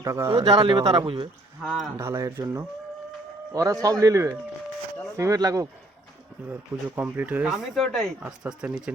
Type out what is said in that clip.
টাকা যারা নেবে তারা বুঝবে, ঢালাইয়ের জন্য। ওরা সব নিয়ে নেবে, সিমেন্ট লাগুক। এবার পুজো কমপ্লিট হয়ে আমি তো ওটাই আস্তে আস্তে নিচে।